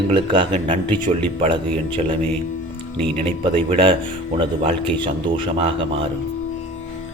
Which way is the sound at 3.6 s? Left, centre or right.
Right.